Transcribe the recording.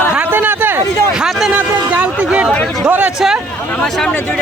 হাতে নাতে, হাতে নাতে জাল টিকিট ধরেছে। আমার সামনে।